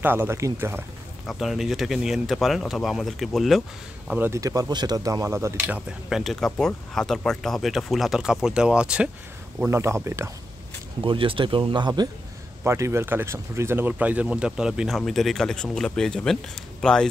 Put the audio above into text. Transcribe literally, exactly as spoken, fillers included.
আলাদা কিনতে হয়। আপনারা নিজে থেকে নিয়ে নিতে পারেন অথবা আমাদেরকে বললেও আমরা দিতে পারবো, সেটার দাম আলাদা দিতে হবে। প্যান্টের কাপড়, হাতার পার্টটা হবে এটা ফুল হাতার কাপড় দেওয়া আছে। ওড়নাটা হবে এটা গর্জিয়াস টাইপের ওড়না হবে। Party wear collection, reasonable প্রাইসের মধ্যে আপনারা বিন হামিদের এই কালেকশনগুলো পেয়ে যাবেন। প্রাইস।